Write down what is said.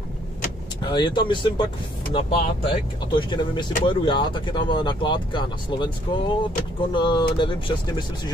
Je tam, myslím, pak na pátek, a to ještě nevím, jestli pojedu já, tak je tam nakládka na Slovensko, teďkon nevím přesně, myslím si, že